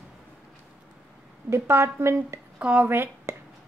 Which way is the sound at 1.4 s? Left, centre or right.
Right.